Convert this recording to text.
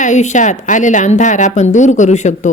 आयुष्यात आलेला अंधार आपण दूर करू शकतो.